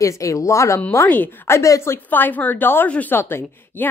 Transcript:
is a lot of money. I bet it's like $500 or something. Yeah.